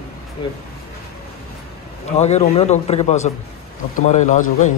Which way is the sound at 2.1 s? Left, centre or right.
Left.